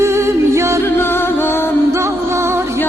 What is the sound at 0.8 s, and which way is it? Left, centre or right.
Music, left.